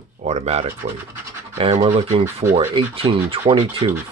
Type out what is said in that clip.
automatically. And we're looking for 18, 22,